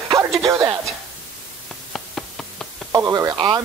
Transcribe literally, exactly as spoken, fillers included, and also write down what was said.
How did you do that? Oh, wait, wait, wait. I'm